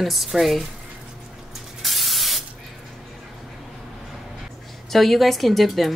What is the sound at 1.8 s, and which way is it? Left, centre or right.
Spray, centre.